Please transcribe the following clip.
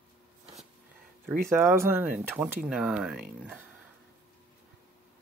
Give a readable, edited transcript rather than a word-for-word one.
3,029.